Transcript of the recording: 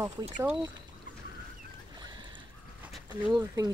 Half weeks old. And all the things.